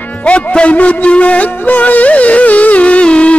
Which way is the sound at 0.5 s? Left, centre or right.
Left.